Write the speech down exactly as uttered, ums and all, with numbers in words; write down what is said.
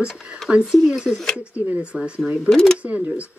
On C B S's sixty Minutes last night, Bernie Sanders.